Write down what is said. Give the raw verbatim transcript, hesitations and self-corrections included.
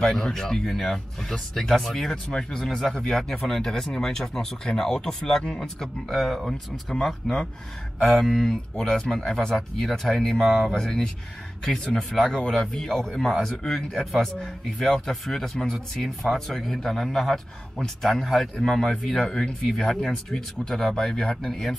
Beiden Ne? Rückspiegeln, ja. Und das denke ich mal. Das wäre zum Beispiel so eine Sache, wir hatten ja von der Interessengemeinschaft noch so kleine Autoflaggen uns, äh, uns, uns gemacht, ne? Ähm, oder dass man einfach sagt, jeder Teilnehmer, weiß ich nicht, kriegt so eine Flagge oder wie auch immer, also irgendetwas. Ich wäre auch dafür, dass man so zehn Fahrzeuge hintereinander hat und dann halt immer mal wieder irgendwie, wir hatten ja einen Street-Scooter dabei, wir hatten einen E N